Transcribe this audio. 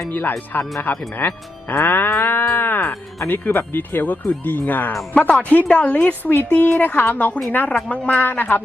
มีหลายชั้นนะครับ เห็นไหม อันนี้คือแบบ detail ก็คือดีงาม มาต่อที่ Dolly Sweetie นะครับน้องคนนี้น่ารักมากๆนะครับ